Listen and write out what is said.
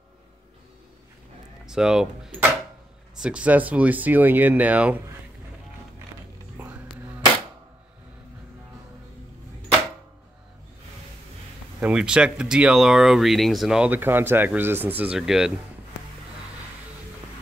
So, successfully sealing in now. And we've checked the DLRO readings and all the contact resistances are good.